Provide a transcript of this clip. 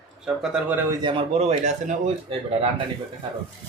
সব কথার পরে ওই যে আমার বড় ভাইটা আছে না, ওই এই বেটা রান্না নিবে কারণ।